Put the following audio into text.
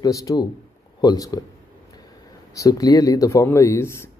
Plus 2 whole square. So clearly the formula is